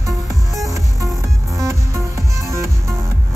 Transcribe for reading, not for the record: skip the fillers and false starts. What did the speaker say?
(no speech)